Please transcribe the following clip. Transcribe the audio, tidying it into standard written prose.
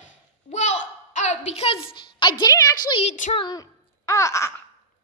Well, because I didn't actually turn.